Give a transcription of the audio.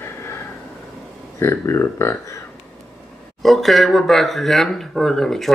Okay, be right back. Okay, we're back again. We're going to try.